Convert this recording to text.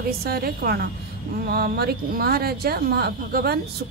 ବିଷୟରେ କ'ଣ? ମହାରାଜା ଭଗବାନ।